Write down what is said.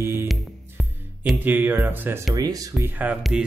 Interior accessories, we have this